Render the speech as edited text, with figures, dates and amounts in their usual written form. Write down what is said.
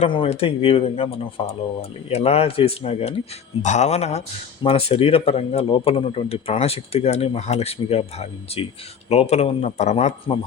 క్రమం అయితే ఇదే విధంగా మనం ఫాలో అవ్వాలి. ఎలా చేసినా కానీ భావన మన శరీరపరంగా లోపల ఉన్నటువంటి ప్రాణశక్తిగానే మహాలక్ష్మిగా భావించి లోపల ఉన్న పరమాత్మ.